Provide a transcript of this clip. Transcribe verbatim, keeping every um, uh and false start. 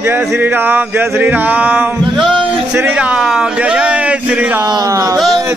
Jai Shri Ram, Jai Shri Ram, Shri Ram, Jai Jai Shri Ram.